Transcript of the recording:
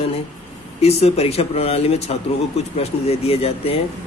है। इस परीक्षा प्रणाली में छात्रों को कुछ प्रश्न दे दिए जाते हैं।